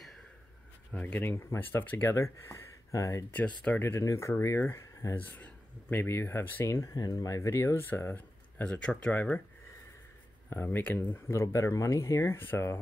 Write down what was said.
Getting my stuff together. I just started a new career, as maybe you have seen in my videos, as a truck driver. Making a little better money here, so.